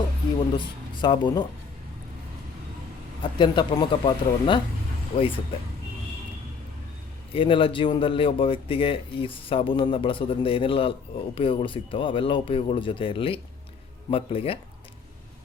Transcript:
ಈ ಒಂದು ಸಾಬೂನು ಅತ್ಯಂತ ಪ್ರಮುಖ ಪಾತ್ರವನ್ನು ವಹಿಸುತ್ತೆ. ಏನೆಲ್ಲ ಜೀವನದಲ್ಲಿ ಒಬ್ಬ ವ್ಯಕ್ತಿಗೆ ಈ ಸಾಬೂನನ್ನು ಬಳಸೋದ್ರಿಂದ ಏನೆಲ್ಲ ಉಪಯೋಗಗಳು ಸಿಗ್ತವೋ, ಅವೆಲ್ಲ ಉಪಯೋಗಗಳ ಜೊತೆಯಲ್ಲಿ ಮಕ್ಕಳಿಗೆ.